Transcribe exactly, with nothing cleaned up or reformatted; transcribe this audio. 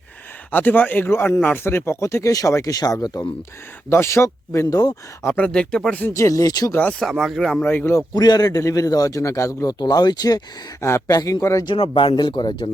Atifa agro and নার্সারির পক্ষ থেকে সবাইকে স্বাগতম। দর্শক বৃন্দ, আপনারা দেখতে পাচ্ছেন যে লেচু গাছ আমাকে আমরা এগুলো কুরিয়ারে ডেলিভারি দেওয়ার জন্য গাছগুলো তোলা হয়েছে, প্যাকিং করার জন্য, বান্ডেল করার জন্য।